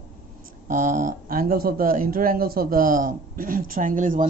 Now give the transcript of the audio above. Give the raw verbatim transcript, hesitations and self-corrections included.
uh, angles of the interior angles of the triangle is one.